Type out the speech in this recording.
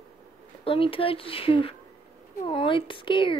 Let me touch you. Oh, it's scared.